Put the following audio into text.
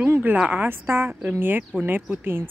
Jungla asta îmi e cu neputință.